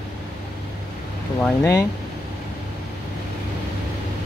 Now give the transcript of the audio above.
와인에.